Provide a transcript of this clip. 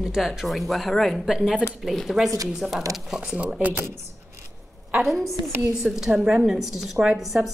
The dirt drawing were her own, but inevitably the residues of other proximal agents. Adams's use of the term remnants to describe the substance.